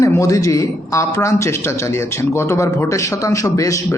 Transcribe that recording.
মোদিজি আপ্রাণ চেষ্টা চালিয়েছেন। গতবার ভোটের শতাংশ বেশ।